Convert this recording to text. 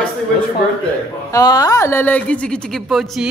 When's your birthday? Ah, lalagi, chiki chiki pochi.